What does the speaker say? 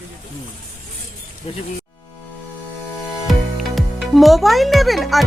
Mobile নেবেন আর।